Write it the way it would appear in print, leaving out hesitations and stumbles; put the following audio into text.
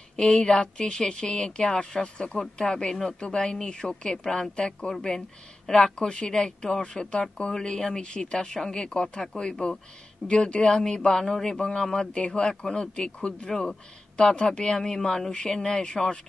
এই রাত্রি শেষেই একে আশ্বস্ত করতে হবে, নতুবা ইনি শোকে প্রাণত্যাগ করবেন। রাক্ষসীরা একটু অসতর্ক হলেই আমি সীতার সঙ্গে কথা কইব। যদিও আমি বানর এবং আমার দেহ এখন অতি ক্ষুদ্র, তথাপি আমি মানুষের ন্যায় সংস্কৃত।